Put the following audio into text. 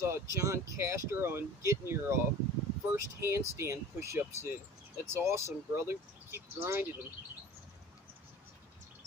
John Castro on getting your first handstand push-ups in. That's awesome, brother. Keep grinding them.